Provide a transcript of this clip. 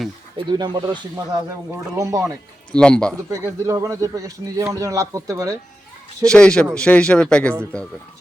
এই 2 নম্বরটারও শিং মাথা আছে এবং গরুটা লম্বা অনেক। লম্বা। শুধু প্যাকেজ দিলে হবে না, যে প্যাকেজটা নিজে মানুষ যেন লাভ করতে পারে সেই হিসাবে প্যাকেজ দিতে হবে।